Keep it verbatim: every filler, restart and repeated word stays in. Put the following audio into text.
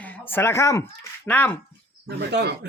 สารคามน้ำ ไม่ต้อง